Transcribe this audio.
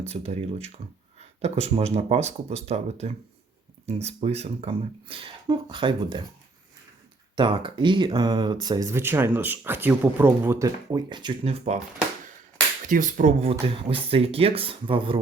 Цю тарілочку. Також можна паску поставити з писанками. Ну, хай буде. Так, і цей, звичайно ж, хотів попробувати. Ой, чуть не впав. Хотів спробувати ось цей кекс в Аврорі.